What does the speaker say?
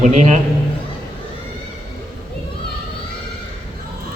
วันนี้ฮะ